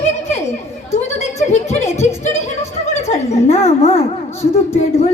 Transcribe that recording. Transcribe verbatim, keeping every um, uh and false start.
ভিক্ষে? তুমি তো দেখছি ভিক্ষের এথিক্সটারই হেনস্থা করে ছাড়লে। না মা, শুধু পেট ভরে।